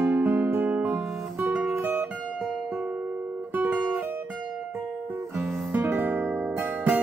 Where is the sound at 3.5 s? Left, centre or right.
Right.